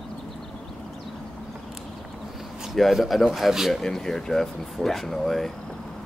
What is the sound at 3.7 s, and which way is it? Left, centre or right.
A man's voice, centre.